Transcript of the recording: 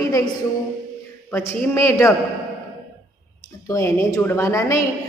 દઈશું. પછી મેઢક, તો એને જોડવાના નહીં.